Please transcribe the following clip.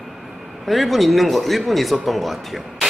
한 1분 있었던 것 같아요.